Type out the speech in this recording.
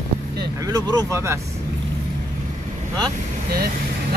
كيف؟ اعملوا بروفة بس. ها؟ كيف؟